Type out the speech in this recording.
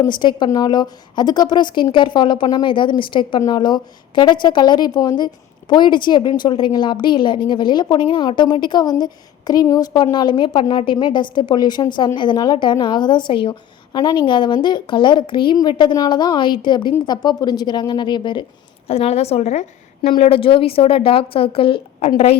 Mistake பண்ணாலோ, அதுக்கப்புறம் skin care follow பண்ணாமல் ஏதாவது மிஸ்டேக் பண்ணாலோ, கிடைச்ச கலர் இப்போ வந்து போயிடுச்சு அப்படின்னு சொல்கிறீங்களா? அப்படி இல்லை. நீங்கள் வெளியில் போனீங்கன்னா ஆட்டோமேட்டிக்காக வந்து க்ரீம் யூஸ் பண்ணாலுமே பண்ணாட்டியுமே dust, pollution, Sun இதனால் டேன் ஆக தான் செய்யும். ஆனால் நீங்கள் அதை வந்து கலர் க்ரீம் விட்டதுனால தான் ஆயிட்டு அப்படின்னு தப்பாக புரிஞ்சுக்கிறாங்க நிறைய பேர். அதனால தான் சொல்கிறேன், நம்மளோட ஜோவிஸோட dark circle and try.